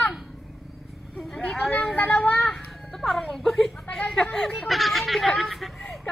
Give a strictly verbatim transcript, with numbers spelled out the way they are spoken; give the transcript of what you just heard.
Nandito na ang dalawa. Ito parang unggoy. Matagal ka nang hindi kumain, di ba?